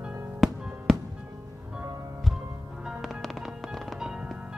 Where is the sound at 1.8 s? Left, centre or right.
Right.